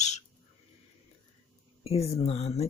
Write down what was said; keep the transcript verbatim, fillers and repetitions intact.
Изнаночная.